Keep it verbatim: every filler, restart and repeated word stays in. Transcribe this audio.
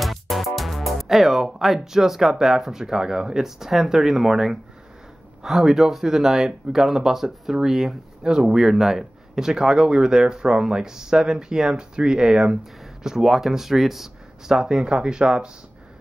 Ayo, I just got back from Chicago. It's ten thirty in the morning. We drove through the night. We got on the bus at three. It was a weird night. In Chicago, we were there from like seven P M to three A M, just walking the streets, stopping in coffee shops.